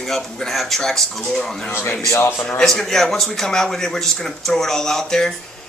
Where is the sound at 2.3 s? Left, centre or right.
Centre.